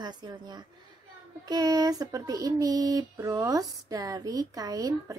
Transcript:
Hasilnya. Oke, seperti ini bros dari kain.